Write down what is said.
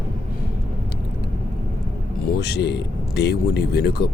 మోషే దేవుని వెనుక.